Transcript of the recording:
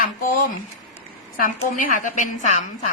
ามกลม สามกลมนี่ค่ะ จะเป็นสาม